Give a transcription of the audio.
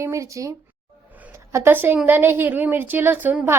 मिरची. आता शेंगदाणे, हिरवी मिरची, लसूण.